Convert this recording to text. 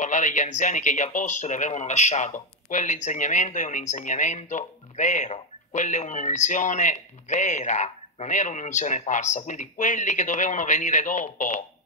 Parlare gli anziani che gli apostoli avevano lasciato. Quell'insegnamento è un insegnamento vero, quella è un'unzione vera, non era un'unzione falsa. Quindi quelli che dovevano venire dopo.